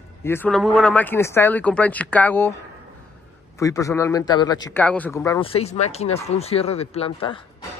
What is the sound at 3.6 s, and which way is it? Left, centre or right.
A man's voice, centre.